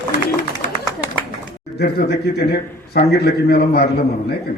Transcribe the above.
विद्यार्थी होते की त्याने सांगितलं की मी याला मारलं म्हणून, नाही का?